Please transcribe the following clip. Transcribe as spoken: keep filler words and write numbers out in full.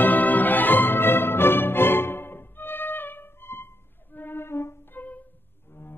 (no speech)